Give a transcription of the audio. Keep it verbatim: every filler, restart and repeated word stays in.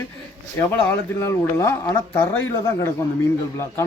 எவ்வளோ ஆழத்தில்னாலும் விடலாம். ஆனால் தரையில் தான் கிடக்கும் அந்த மீன்கள்.